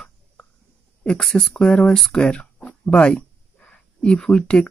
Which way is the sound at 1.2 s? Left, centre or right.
Centre.